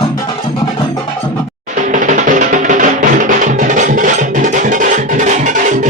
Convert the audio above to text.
(no speech)